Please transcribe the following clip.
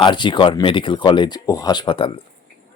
RG Kar medical college ও হাসপাতাল।